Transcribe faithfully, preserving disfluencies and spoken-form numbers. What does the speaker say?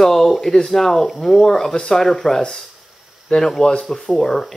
So it is now more of a cider press than it was before.